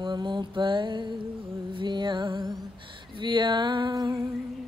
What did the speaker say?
Mon père, viens, viens.